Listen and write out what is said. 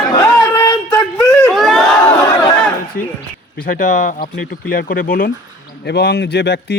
বিষয়টা আপনি একটু ক্লিয়ার করে বলুন এবং যে ব্যক্তি।